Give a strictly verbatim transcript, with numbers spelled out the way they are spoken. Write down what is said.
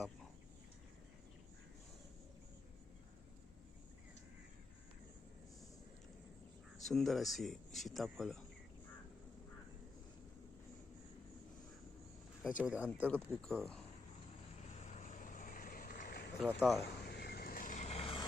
सुंदर अशी सीताफळ. त्याच्यामध्ये अंतर्गत पिकं रताळ.